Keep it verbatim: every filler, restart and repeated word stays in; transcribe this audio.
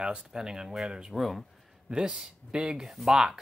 House, depending on where there's room. This big box.